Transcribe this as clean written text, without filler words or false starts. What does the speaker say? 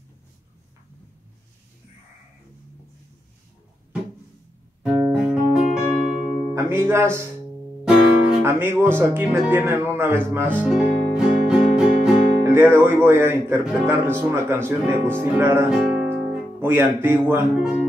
Amigas, amigos, aquí me tienen una vez más. El día de hoy voy a interpretarles una canción de Agustín Lara, muy antigua.